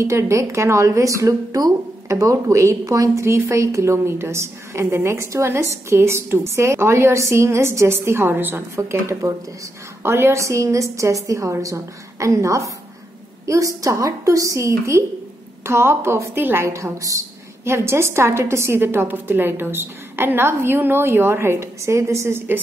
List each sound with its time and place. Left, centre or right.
0.0 s speech: right
8.7 s speech: right
16.6 s speech: right